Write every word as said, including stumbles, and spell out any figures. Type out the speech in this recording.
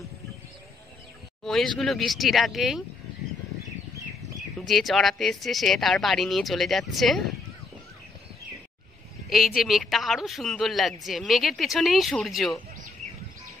মহিষগুলো বৃষ্টির আগেই যে চড়াতে এসছে সে তার বাড়ি নিয়ে চলে যাচ্ছে। এই যে মেঘটা আরো সুন্দর লাগছে, মেঘের পেছনেই সূর্য।